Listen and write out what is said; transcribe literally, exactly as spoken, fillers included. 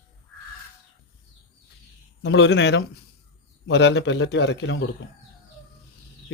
നമ്മളൊരു നേരം വരാലിന്റെ പെല്ലറ്റ് അര കിലോ കൊടുക്കും.